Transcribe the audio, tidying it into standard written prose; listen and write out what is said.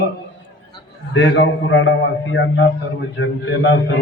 देगाव कुराडावासियांना, सर्व जनतेला, सर्व.